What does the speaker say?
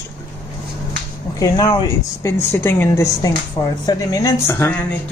Okay, now it's been sitting in this thing for 30 minutes and it